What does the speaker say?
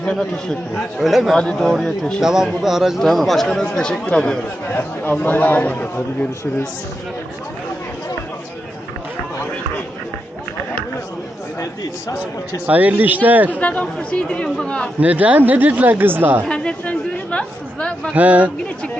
Sana teşekkür ederim. Öyle mi? Ali Doğru'ya teşekkür ederim. Tamam, burada aracılığıyla Tamam. başkana teşekkür ediyorum. Allah'a emanet ol. Hadi görüşürüz. Hayırlı işler. Kızlardan fırça yediriyorum bana. Neden? Ne dediler kızlar? İnternetten görüyorlar kızlar. Bak He. yine çekiyor.